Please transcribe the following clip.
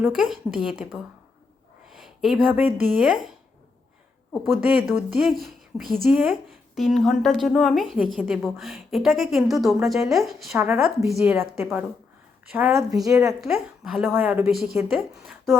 দিয়ে দেব। এইভাবে দিয়ে উপর দিয়ে দুধ দিয়ে ভিজিয়ে 3 ঘন্টার জন্য আমি রেখে দেব। এটাকে কিন্তু তোমরা চাইলে সারা রাত ভিজিয়ে রাখতে পারো। সারা রাত ভিজিয়ে রাখলে ভালো হয় আরও বেশি খেতে। তো।